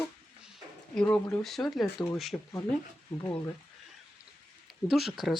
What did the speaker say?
І роблю все для того, щоб вони були дуже красиві.